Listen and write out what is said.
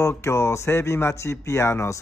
東京整備町ピアノ。